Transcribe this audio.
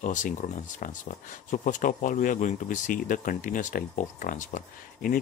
asynchronous transfer. So first of all, we are going to be see the continuous type of transfer. In it,